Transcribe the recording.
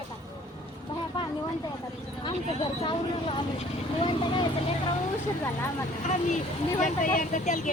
बाया पहा, निवांत येतात. आमचं घर चावून आलो आम्ही. निवांत काय, लेकरावर उशीर झाला आम्हाला. आम्ही निवांत. एकदा त्याला.